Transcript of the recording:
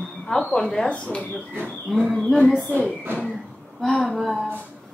Ariko ndayasoje pe. None se baba.